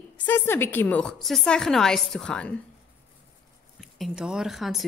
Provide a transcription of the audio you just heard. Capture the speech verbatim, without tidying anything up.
Sy is nou bietjie moeg, so sy gaan nou huis toe gaan. En daar gaan.